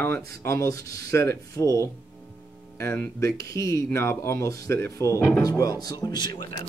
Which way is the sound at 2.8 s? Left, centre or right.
Left.